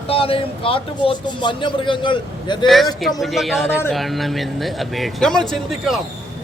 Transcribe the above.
കാട്ടാനയും കാട്ടുപോത്തും വന്യമൃഗങ്ങൾ സ്കിപ്പ് യഥേഷ്ടമുള്ള ചെയ്യാതെ കാടാണ്. കാണണമെന്ന് അപേക്ഷിക്കുന്നു. നമ്മൾ ചിന്തിക്കണം.